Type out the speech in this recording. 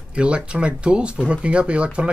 Electronic tools for hooking up electronic